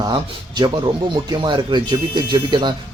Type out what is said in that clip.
ஜெபம் ரொம்ப முக்கியமாக இருக்கிற. ஜெபிக்க ஜெபிக்க தான்.